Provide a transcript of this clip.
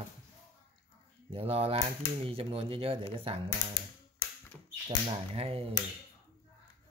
เดี๋ยวรอร้านที่มีจำนวนเยอะๆเดี๋ยวจะสั่งมา จำหน่ายให้